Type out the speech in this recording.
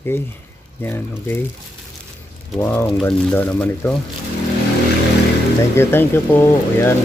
Okay. Yan, okay. Wow, ang ganda naman ito. Thank you, thank you po. Ayan.